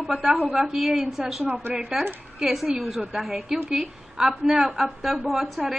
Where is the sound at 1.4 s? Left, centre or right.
Right.